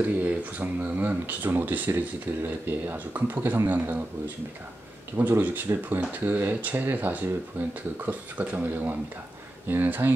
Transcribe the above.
3의 부성능은 기존 OD 시리즈들에 비해 아주 큰 폭의 성능 향상을 보여줍니다. 기본적으로 61포인트에 최대 41포인트 cross 추가점을 제공합니다. 이는 상위